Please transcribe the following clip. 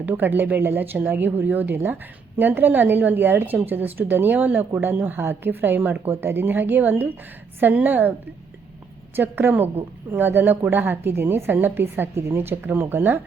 ಕಡಲೆಬೇಳೆಲ್ಲ ಚೆನ್ನಾಗಿ ಹುರಿಯೋದಿಲ್ಲ. ನಂತರ ನಾನಿಲ್ಲಿ ಒಂದು 2 ಚಮಚದಷ್ಟು ಧನಿಯಾವನ್ನು ಕೂಡ ಹಾಕಿ ಫ್ರೈ ಮಾಡ್ಕೋತಾ ಇದ್ದೀನಿ. ಹಾಗೆ ಒಂದು ಸಣ್ಣ ಚಕ್ರ ಮೊಗ್ಗು ಅದನ್ನು ಕೂಡ ಹಾಕಿದ್ದೀನಿ, ಸಣ್ಣ ಪೀಸ್ ಹಾಕಿದ್ದೀನಿ ಚಕ್ರ ಮೊಗ್ಗನ್ನು.